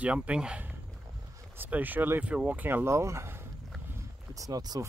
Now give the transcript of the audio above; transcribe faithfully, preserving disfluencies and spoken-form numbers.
Jumping, especially if you're walking alone. It's not so.